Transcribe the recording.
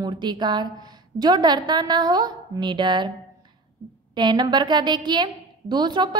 मूर्तिकार। जो डरता ना हो निडर। 10 नंबर का देखिए, दूसरों पर।